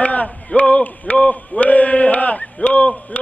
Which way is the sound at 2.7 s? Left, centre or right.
Left.